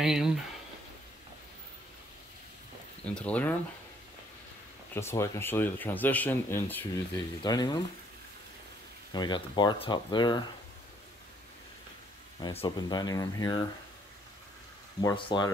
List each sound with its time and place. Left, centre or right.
0.0 s speech: centre
3.2 s speech: centre
4.9 s speech: centre
9.1 s speech: centre
12.4 s speech: centre
15.0 s speech: centre